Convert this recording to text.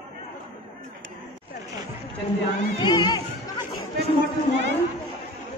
Chandrayaan 2 Special water model.